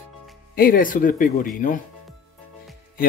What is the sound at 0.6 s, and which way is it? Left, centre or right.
Speech, centre.